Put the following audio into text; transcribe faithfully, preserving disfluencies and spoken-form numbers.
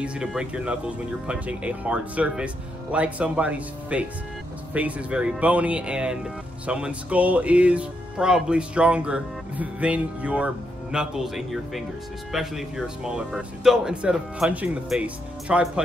Easy to break your knuckles when you're punching a hard surface like somebody's face. His face is very bony and someone's skull is probably stronger than your knuckles and your fingers, especially if you're a smaller person. So instead of punching the face, try punching.